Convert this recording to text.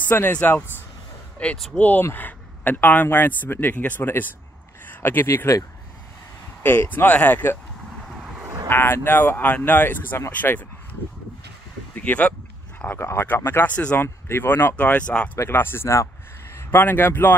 Sun is out, it's warm, and I'm wearing something new. Can you guess what it is? I'll give you a clue. It's not a haircut. And no, I know it's because I'm not shaven. To give up, I got my glasses on. Believe it or not, guys, I have to wear glasses now. Planning going blind.